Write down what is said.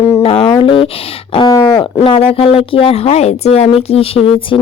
না হলে না দেখালে কি আর হয় যে আমি কি সেজেছি।